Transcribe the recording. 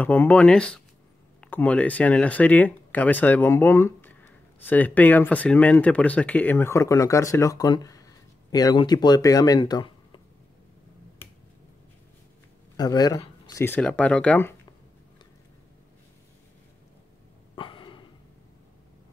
Bombones, como le decían en la serie, cabeza de bombón, se despegan fácilmente, por eso es que es mejor colocárselos con algún tipo de pegamento. A ver si se la paro acá.